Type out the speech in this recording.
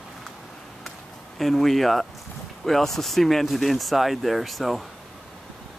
And we also cemented inside there, so.